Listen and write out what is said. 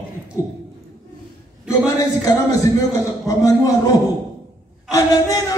Mkuu. Ndio maana hizi karama zimewekwa za kupambanua roho. Ananena.